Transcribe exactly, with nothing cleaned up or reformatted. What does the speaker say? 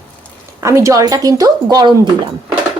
আমি জলটা কিন্তু গরম দিলাম।